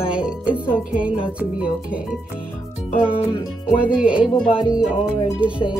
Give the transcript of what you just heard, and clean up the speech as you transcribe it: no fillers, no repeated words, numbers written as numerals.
It's okay not to be okay. Whether you're able-bodied or disabled.